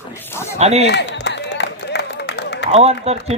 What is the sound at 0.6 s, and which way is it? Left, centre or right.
Speech, right.